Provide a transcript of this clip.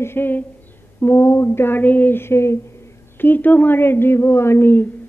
এসে, মোর দ্বারে এসে কি তোমারে দিব আনি।